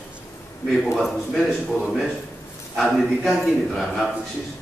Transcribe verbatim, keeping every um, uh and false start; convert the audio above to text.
Με υποβαθμισμένες υποδομές, αρνητικά κίνητρα ανάπτυξης.